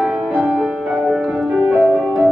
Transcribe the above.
(no speech)